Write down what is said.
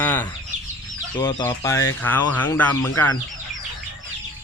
ตัวต่อไปขาวหางดำเหมือนกัน